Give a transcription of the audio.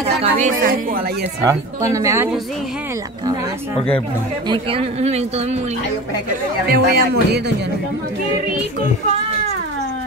La cabeza. ¿Ah? Cuando me agacho, sí, la cabeza. ¿Por qué? Es que me estoy muriendo. Me voy a morir, don Johnny. ¡Qué rico pan!